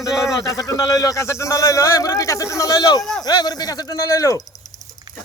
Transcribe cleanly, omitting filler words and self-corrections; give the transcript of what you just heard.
কাছে টুন্ডা লইলো, কাছে টুন্ডা লইলো, এই মুরব্বি কাছে টুন্ডা লইলো, এই মুরব্বি কাছে টুন্ডা লইলো।